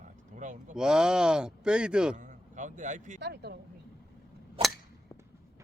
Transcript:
돌아오는 거. 와, fade. 가운데 IP. 따로 있더라고.